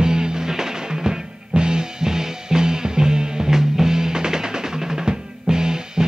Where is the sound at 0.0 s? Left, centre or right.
Right.